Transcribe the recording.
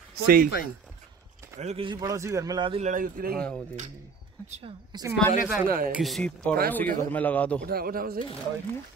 सही। किसी पड़ोसी घर में लगा दी, लड़ाई होती रहेगी। हाँ, होती। अच्छा, ऐसी मान्यता है। किसी पड़ोसी के घर में लगा दो। उठा उठा।